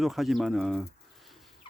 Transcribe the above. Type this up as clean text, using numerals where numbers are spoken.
부족하지만은.